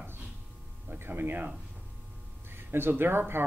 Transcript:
By coming out. And so there are powerful